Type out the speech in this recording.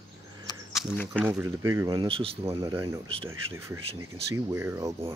Then we'll come over to the bigger one. This is the one that I noticed actually first, and you can see wear all going